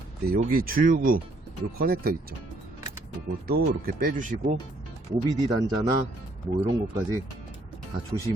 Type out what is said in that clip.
네, 여기 주유구 요 커넥터 있죠. 요것도 이렇게 빼주시고 OBD 단자나 뭐 이런 것까지 다 조심히.